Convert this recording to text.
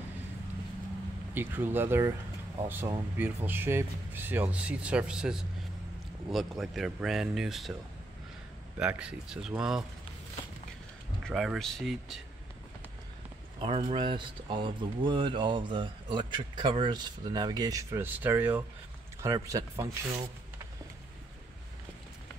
Ecru leather, also in beautiful shape. You see all the seat surfaces look like they're brand new still. Back seats as well. Driver's seat, armrest, all of the wood, all of the electric covers for the navigation, for the stereo, 100% functional.